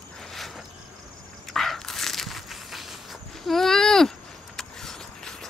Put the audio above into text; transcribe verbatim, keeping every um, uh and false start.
Hmm.